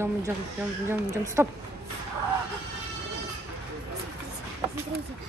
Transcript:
Идем, идем, идем, идем, идем. Стоп. Смотрите.